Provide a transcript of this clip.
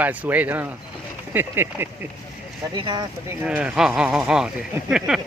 สวยจังเนาะ สวัสดีครับ สวัสดีครับ เออ ฮ่อฮ่อฮ่อฮ่อสิ